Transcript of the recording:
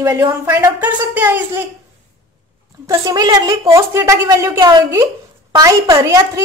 Value हम find out कर सकते हैं इजली। तो similarly cos theta की वैल्यू क्या होगी, पाई पर या 3।